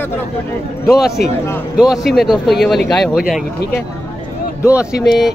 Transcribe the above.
280, 280 में दोस्तों ये वाली गाय हो जाएगी, ठीक है। 280 में।